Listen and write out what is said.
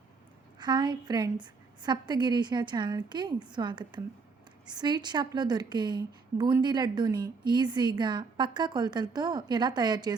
Hi friends, సప్తగిరీష ఛానల్కి స్వాగతం. Sweet షాప్లో దొరికే బూందీ లడ్డూని ఈజీగా పక్కా కొలతలతో ఎలా తయారు